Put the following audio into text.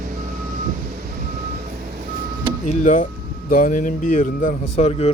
İlla danenin bir yerinden hasar gör.